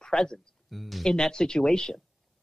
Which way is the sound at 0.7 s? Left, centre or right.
Centre.